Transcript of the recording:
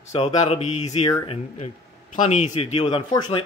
So that'll be easier and plenty easy to deal with. Unfortunately,